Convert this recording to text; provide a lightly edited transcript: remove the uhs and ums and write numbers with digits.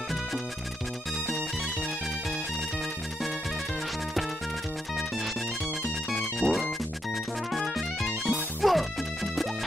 (no speech)